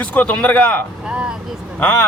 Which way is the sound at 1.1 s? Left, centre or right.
Centre.